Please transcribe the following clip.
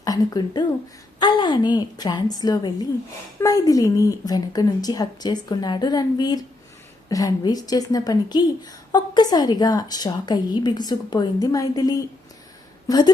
అనుకుంటూ అలానే ట్రాన్స్లో వెళ్ళి మైథిలిని వెనక నుంచి హక్ చేసుకున్నాడు రణ్వీర్. రణ్వీర్ చేసిన పనికి ఒక్కసారిగా షాక్ అయ్యి బిగుసుకుపోయింది మైథిలి. వదులు.